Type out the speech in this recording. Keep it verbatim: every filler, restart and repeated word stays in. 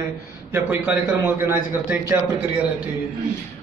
या कोई कार्यक्रम ऑर्गेनाइज करते हैं, क्या प्रक्रिया रहती है?